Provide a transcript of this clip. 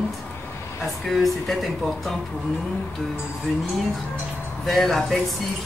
Parce que c'était important pour nous de venir vers la PEXI.